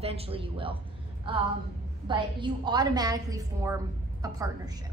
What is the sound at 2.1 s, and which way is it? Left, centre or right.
A woman's voice, centre.